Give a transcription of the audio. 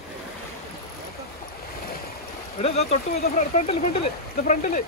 എടാ, ഇതാ തൊട്ട് പോയി, ഇതാ ഫ്രണ്ടില്, ഫ്രണ്ടില്, ഇതാ ഫ്രണ്ടില്.